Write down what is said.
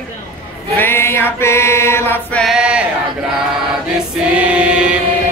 Venha pela fé agradecer.